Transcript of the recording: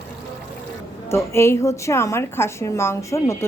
তো এই হচ্ছে আমার খাসির মাংস নতুন।